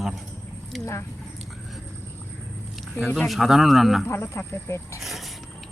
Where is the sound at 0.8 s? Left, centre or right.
Left.